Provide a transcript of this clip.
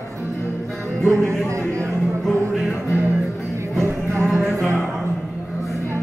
Rolling, rolling, rolling on the river.